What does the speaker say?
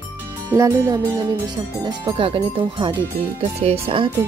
Lalo namin namimiss ang Pinas pagka ganitong holiday kasi sa atin.